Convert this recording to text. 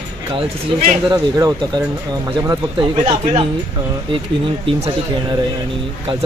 कालचं सिच्युएशन जरा वेगळं होतं, कारण माझ्या मनात फक्त एक होतं की मी एक इनिंग टीमसाठी खेळणार आहे आणि कालचा.